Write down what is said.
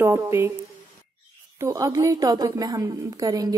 Topic. तो अगले topic में हम करेंगे।